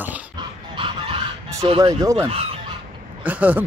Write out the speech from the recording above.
So there you go then.